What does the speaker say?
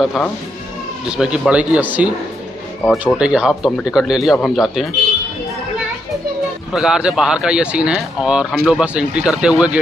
था जिसमें कि बड़े की 80 और छोटे की हाफ, तो हमने टिकट ले लिया। अब हम जाते हैं। इस प्रकार से बाहर का ये सीन है और हम लोग बस एंट्री करते हुए।